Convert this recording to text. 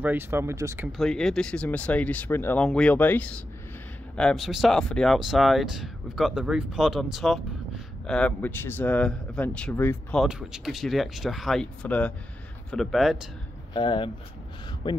Race van we just completed. This is a Mercedes Sprinter long wheelbase. So we start off with the outside. We've got the roof pod on top, which is a Aventure roof pod, which gives you the extra height for the bed. Window.